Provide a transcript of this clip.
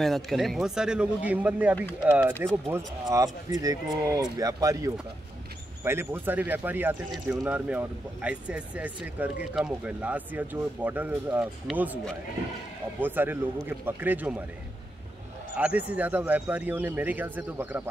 मेहनत करने। नहीं, बहुत सारे लोगों की हिम्मत नहीं। अभी देखो, बहुत आप भी देखो व्यापारियों का, पहले बहुत सारे व्यापारी आते थे देवनार में और ऐसे ऐसे ऐसे करके कम हो गए। लास्ट ईयर जो बॉर्डर क्लोज हुआ है और बहुत सारे लोगों के बकरे जो मरे हैं, आधे से ज़्यादा व्यापारियों ने मेरे ख्याल से तो बकरा।